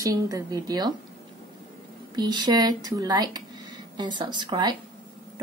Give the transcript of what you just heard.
Watching the video. Be sure to like and subscribe.